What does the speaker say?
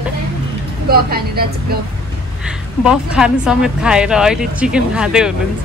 बफ खानु समेत खाएर अहिले चिकन खाँदै हुनुहुन्छ।